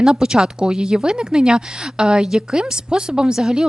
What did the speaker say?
На початку її виникнення, яким способом взагалі